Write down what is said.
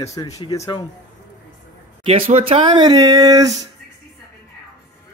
As soon as she gets home. Guess what time it is?